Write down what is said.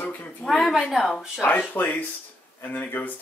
So confused. Why am I no? Shush. I placed, and then it goes.